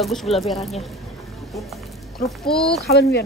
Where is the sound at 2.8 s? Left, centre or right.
Left.